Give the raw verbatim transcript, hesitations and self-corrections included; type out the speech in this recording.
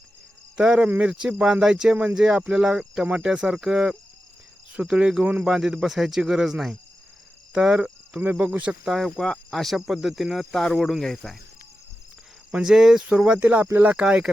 तर मिरची बांधायचे म्हणजे आपल्याला टमाट्यासारखं सुतळी घेऊन बांधित बसायची गरज नाही. तर तुम्ही बघू शकता का, अशा पद्धतीनं तार ओढून घ्यायचा आहे. म्हणजे सुरुवातीला आपल्याला काय.